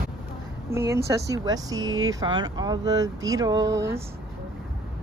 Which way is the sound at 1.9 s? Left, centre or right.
Right.